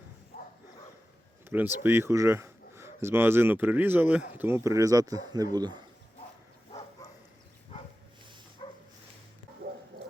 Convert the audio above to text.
В принципі, їх вже з магазину прирізали, тому прирізати не буду.